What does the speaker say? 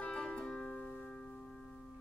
(no speech)